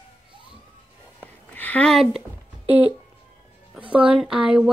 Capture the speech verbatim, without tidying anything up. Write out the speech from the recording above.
Had it fun. I.